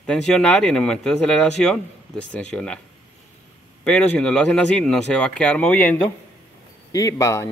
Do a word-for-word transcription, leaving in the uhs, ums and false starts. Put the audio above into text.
Tensionar y en el momento de aceleración destensionar. Pero si no lo hacen así, no se va a quedar moviendo y va a dañar.